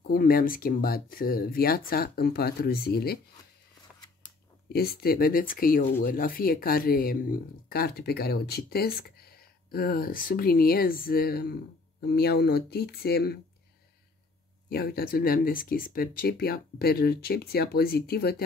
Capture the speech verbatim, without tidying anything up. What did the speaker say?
Cum mi-am schimbat viața în patru zile. Este, vedeți că eu la fiecare carte pe care o citesc, subliniez, îmi iau notițe. Ia uitați unde am deschis. Percepia, percepția pozitivă te